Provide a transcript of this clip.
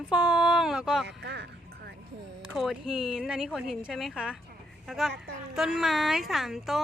ฟองแล้วก็ แล้วก็โขดหิน โขดหิน อันนี้โขดหินใช่ไหมคะ แล้วก็ต้นไม้สามต้น